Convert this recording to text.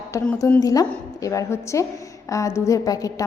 মতন দিলাম। এবার হচ্ছে দুধের প্যাকেটটা।